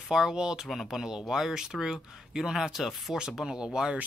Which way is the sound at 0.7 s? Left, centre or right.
Centre.